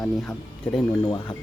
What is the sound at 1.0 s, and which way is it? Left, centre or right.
Speech, centre.